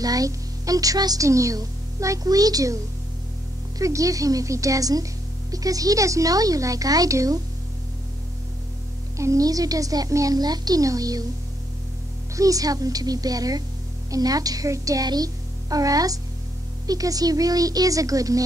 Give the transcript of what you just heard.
Like and trust in you, like we do. Forgive him if he doesn't, because he doesn't know you like I do. And neither does that man Lefty know you. Please help him to be better and not to hurt Daddy or us, because he really is a good man.